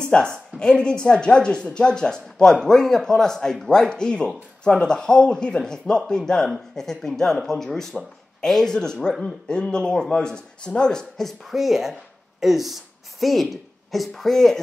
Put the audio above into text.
Us and against our judges that judged us, by bringing upon us a great evil. For under the whole heaven hath not been done, hath been done upon Jerusalem, as it is written in the law of Moses. So notice, his prayer is fed. His prayer